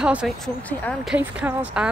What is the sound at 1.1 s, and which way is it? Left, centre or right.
Speech, centre.